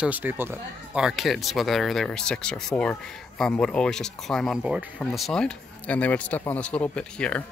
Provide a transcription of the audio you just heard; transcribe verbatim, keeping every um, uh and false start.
So stable that our kids, whether they were six or four, um, would always just climb on board from the side, and they would step on this little bit here.